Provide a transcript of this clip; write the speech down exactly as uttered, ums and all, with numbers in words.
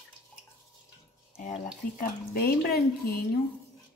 Ela fica bem branquinho.